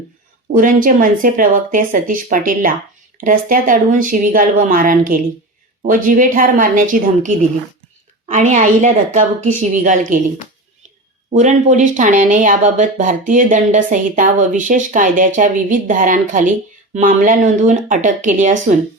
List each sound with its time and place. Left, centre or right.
0.5 s speech: right
11.3 s speech: right